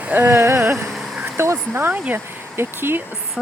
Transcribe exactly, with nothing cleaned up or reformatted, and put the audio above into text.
Е, хто знає, які